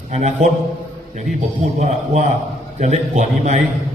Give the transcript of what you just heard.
อนาคตอย่างที่ผมพูดว่าจะเล็กกว่านี้ไหม